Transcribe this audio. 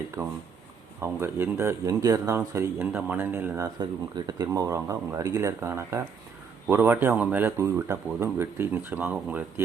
கிடைக்கும். அவங்க எங்கே இருந்தாலும் சரி, எந்த மனநிலையில் இருந்தாலும் சரி, உங்ககிட்ட திரும்ப வருவாங்க. உங்கள் அருகில் இருக்காங்கனாக்கா ஒரு வாட்டி அவங்க மேலே தூவி விட்டால் போதும், வெற்றி நிச்சயமாக உங்களை.